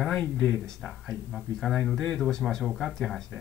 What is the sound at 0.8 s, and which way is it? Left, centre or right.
Speech, centre.